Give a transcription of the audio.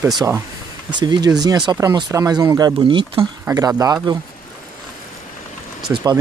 Pessoal, esse videozinho é só para mostrar mais um lugar bonito, agradável. Vocês podem